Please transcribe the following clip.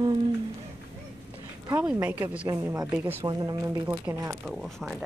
Probably makeup is going to be my biggest one that I'm going to be looking at, but we'll find